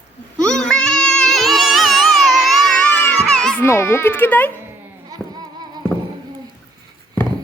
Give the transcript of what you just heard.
Знову підкидай.